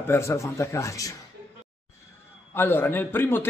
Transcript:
Perso al fantacalcio. Allora, nel primo